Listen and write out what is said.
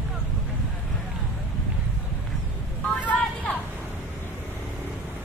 Dua, tiga.